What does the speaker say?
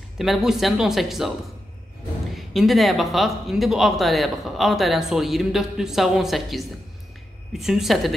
Deməli, bu hissəni də 18 aldıq. İndi nəyə baxaq? İndi bu ağ dairəyə baxaq. Ağ dairənin solu 24-dür, sağı 18-dir. Üçüncü sətirdə.